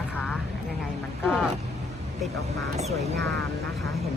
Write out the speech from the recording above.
นะคะยังไงมันก็ ติดออกมาสวยงามนะคะเห็น